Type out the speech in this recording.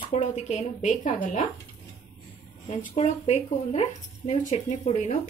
ನಂಚ್ಕೊಳ್ಳೋದಕ್ಕೆ ಏನು ಬೇಕಾಗಲ್ಲ. ನಂಚ್ಕೊಳ್ಳೋಕೆ ಬೇಕು ಅಂದರೆ ನೀವು ಚಟ್ನಿ ಪುಡಿನೋ.